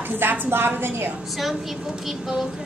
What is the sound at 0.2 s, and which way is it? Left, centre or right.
Speech, right.